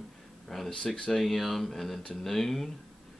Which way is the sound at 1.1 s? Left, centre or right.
Centre.